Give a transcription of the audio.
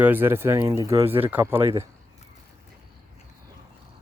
Gözleri falan indi. Gözleri kapalıydı.